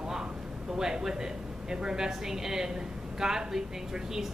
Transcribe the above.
Along the way with it. If we're investing in godly things where He's